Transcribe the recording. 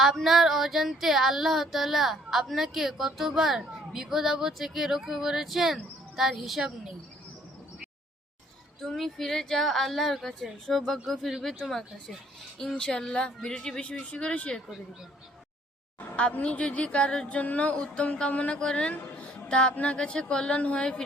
আপনার অজান্তে আল্লাহ তাআলা আপনাকে কতবার বিপদ আপদ থেকে রক্ষা করেছেন তার হিসাব নেই। তুমি ফিরে যাও আল্লাহর কাছে, সৌভাগ্য ফিরবে তোমার কাছে ইনশাল্লাহ। ভিডিওটি বেশি বেশি করে শেয়ার করে দিবেন। আপনি যদি কারোর জন্য উত্তম কামনা করেন, তা আপনার কাছে কল্যাণ হয়ে ফিরে।